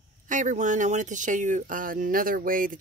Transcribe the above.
Hi everyone, I wanted to show you another way that